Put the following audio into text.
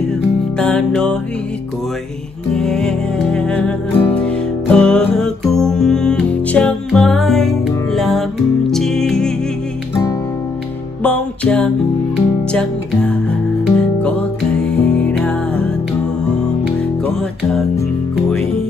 Ta nói cuội nghe, ở cung chẳng mãi làm chi, bóng trăng trắng ngà có cây đa to, có thằng cuội.